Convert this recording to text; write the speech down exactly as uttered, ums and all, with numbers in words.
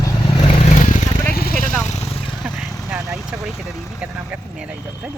তারপরে কিন্তু খেতে দাও। না না, ইচ্ছা করে খেতে দিইনি, কেননা আমরা এখন মেলায় যাবো, তাই তো?